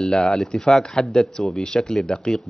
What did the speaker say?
الاتفاق حدد وبشكل دقيق.